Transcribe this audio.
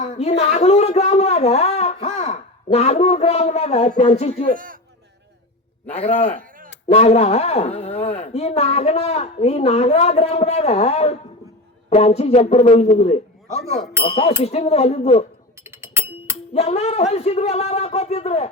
ಈ ನಾಗನೂರು ಗ್ರಾಮದಾಗ, ನಾಗನೂರು ಗ್ರಾಮದಾಗ ಫ್ಯಾನ್ಸಿ ನಾಗರಾಳ. ನಾಗರಾಳ. ಈ Nagaral ಗ್ರಾಮದಾಗ fancy jumper ಬೈದಿದ್ರಿ. ಹೌದು. ಹೊಸ ಸಿಸ್ಟಮ್ ಹೊಲಿದ್ದು. ಎಲ್ಲಾರು ಹೊಲಿಸಿದ್ರು, ಎಲ್ಲಾರು ಹಾಕೋತಿದ್ರು.